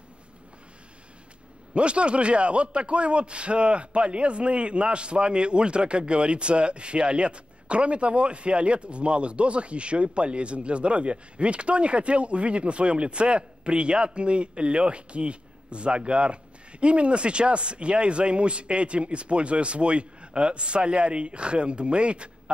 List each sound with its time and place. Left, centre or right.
1.7 s a man's voice: right